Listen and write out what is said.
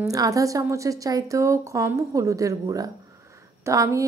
আধা চামচের চাইতেও কম হলুদের গুঁড়া। তো আমি